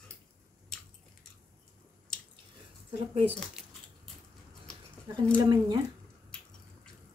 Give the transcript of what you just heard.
Sarap guys, oh. Laki ng laman niya.